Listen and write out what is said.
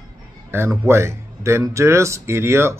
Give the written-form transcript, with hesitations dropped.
And why? Dangerous area.